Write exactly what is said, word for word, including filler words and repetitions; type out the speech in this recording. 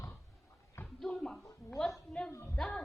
Думав, от невдаха.